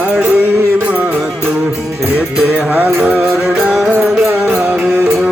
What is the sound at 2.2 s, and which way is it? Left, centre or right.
Music, centre.